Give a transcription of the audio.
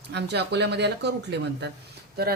आमच्या अकोल्यामध्ये याला करुटले म्हणतात. तर.